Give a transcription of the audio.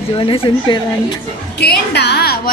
ಕೇಂಡ.